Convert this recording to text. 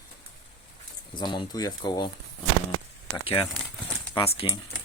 Zamontuję w koło takie paski.